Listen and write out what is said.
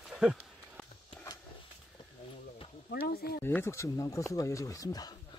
올라오세요. 계속 지금 난코스가 이어지고 있습니다.